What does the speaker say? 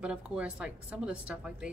But of course, like some of the stuff like they